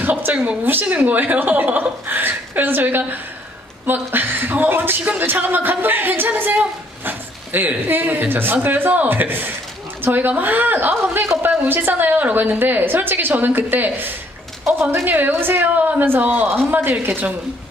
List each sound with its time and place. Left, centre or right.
0.0 s a woman's voice: right
14.7 s a woman's voice: right